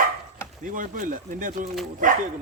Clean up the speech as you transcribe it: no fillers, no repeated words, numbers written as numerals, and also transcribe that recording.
നീ കുഴപ്പമില്ല, നിന്റെ തൊട്ടിയൊക്കെ.